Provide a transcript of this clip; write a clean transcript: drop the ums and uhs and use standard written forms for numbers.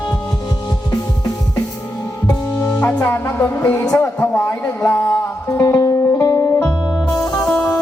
อาจารย์นักดนตรีเชิดถวายหนึ่งลา